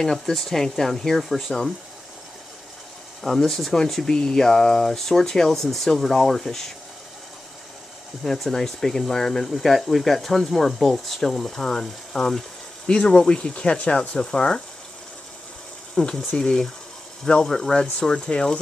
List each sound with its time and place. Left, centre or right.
0.0 s speech: centre
3.2 s speech: centre
8.2 s speech: centre
15.9 s speech: centre